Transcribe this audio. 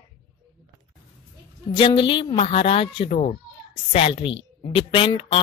Jangli Maharaj Road. Salary depend.